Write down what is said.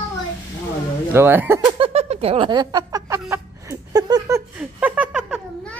Rồi. Kéo lại.